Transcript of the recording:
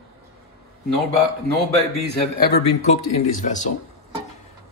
No babies have ever been cooked in this vessel.